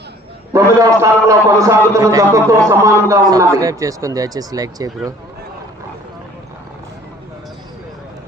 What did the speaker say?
9వ స్థానంలో కొనసాగుతున్న జతతో సమానంగా ఉన్నది. సబ్స్క్రైబ్ చేసుకొని దయచేసి లైక్ చేయి బ్రో.